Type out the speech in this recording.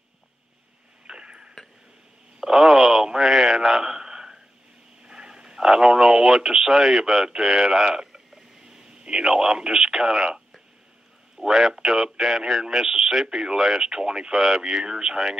Oh, man, I don't know what to say about that. I'm just kind of wrapped up down here in Mississippi the last 25 years, hanging.